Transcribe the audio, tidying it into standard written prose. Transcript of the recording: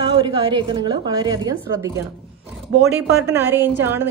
ആ ഒരു കാര്യമൊക്കെ നിങ്ങൾ വളരെയധികം ശ്രദ്ധിക്കണം. ബോഡി പാർട്ടിന് അര ഇഞ്ചാണ്.